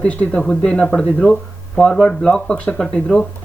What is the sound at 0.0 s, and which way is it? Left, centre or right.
Speech, left.